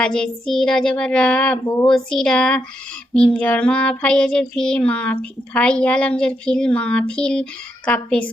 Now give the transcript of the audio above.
জের সি, রা জবর রা, বসিরা। মিম জবর মা, ফাই জের ফি, মা ফাই, লাম জের ফিল, মা ফিল। কাফ পেশ।